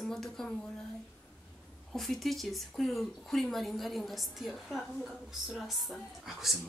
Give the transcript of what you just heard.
Imodoka mu Burayi. Ufite ikizi kuri maringaringa sitiya uri aho ngaho gusa urasana. Ako se.